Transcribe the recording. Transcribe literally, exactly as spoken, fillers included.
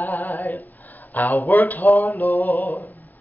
I worked hard, Lord.